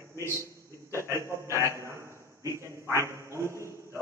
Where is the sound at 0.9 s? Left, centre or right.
Right.